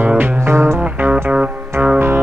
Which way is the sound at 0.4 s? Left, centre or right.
Right.